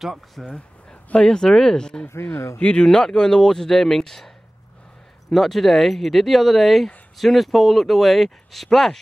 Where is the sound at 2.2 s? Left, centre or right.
Left.